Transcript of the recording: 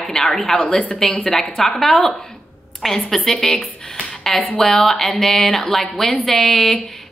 I can already have a list of things that I could talk about and specifics as well. And then like Wednesday